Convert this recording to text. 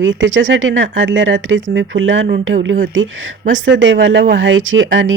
त्याच्यासाठी ना आदल्या रात्रीच मी फुलं आणून ठेवली होती, मस्त देवाला वाहायची आणि.